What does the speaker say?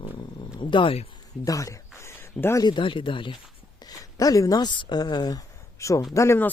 Далі, далі, далі, далі, далі. Далі в нас що? Далі в нас.